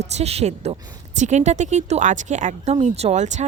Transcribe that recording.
হচ্ছে সেদ্ধ। চিকেনটাতে কিন্তু আজকে একদমই জল ছাড়া।